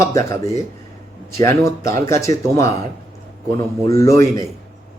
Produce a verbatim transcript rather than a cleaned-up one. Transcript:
দেখাবে যেন তার কাছে তোমার কোনো মূল্যই নেই।